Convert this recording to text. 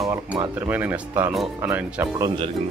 వాళ్ళకి మాత్రమే నేను ఇస్తాను అని ఆయన చెప్పడం జరిగింది.